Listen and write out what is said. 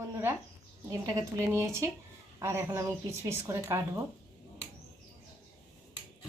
বন্ধুরা, ডিমটাকে তুলে নিয়েছি, আর এখন আমি পিস পিস করে কাটবো।